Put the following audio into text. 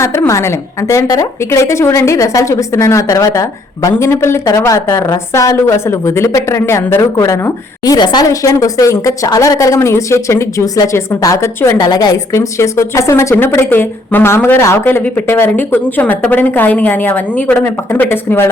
మాత్రం మానలేం, అంతే అంటారా? ఇక్కడైతే చూడండి రసాలు చూపిస్తున్నాను. ఆ తర్వాత బంగినపల్లి తర్వాత రసాలు అసలు వదిలిపెట్టరండి అందరూ కూడాను. ఈ రసాల విషయానికి వస్తే ఇంకా చాలా రకాలుగా మనం యూజ్ చేయొచ్చండి. జ్యూస్ లా చేసుకుని తాగొచ్చు అండ్ అలాగే ఐస్ క్రీమ్స్ చేసుకోవచ్చు. అసలు మా చిన్నప్పుడైతే మా మామగారు ఆవకాయలు అవి పెట్టేవారండి. కొంచెం మెత్తబడిన కాయని కానీ అవన్నీ కూడా మేము పక్కన పెట్టేసుకునే వాళ్ళం.